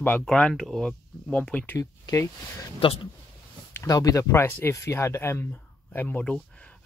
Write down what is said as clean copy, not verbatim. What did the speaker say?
About a grand or 1.2k. That'll be the price if you had M model.